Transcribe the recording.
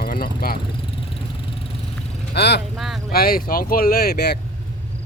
กันเนาะบ้าน อ่ะ สวยมากเลย ไปสองคนเลยแบก